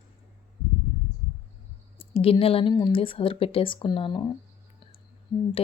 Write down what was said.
గిన్నెలని ముందే సదిరి పెట్టేసుకున్నాను. అంటే.